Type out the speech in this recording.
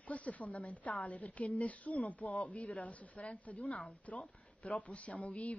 Questo è fondamentale perché nessuno può vivere la sofferenza di un altro, però possiamo vivere.